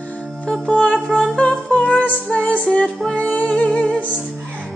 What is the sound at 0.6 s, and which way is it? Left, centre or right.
Music, left.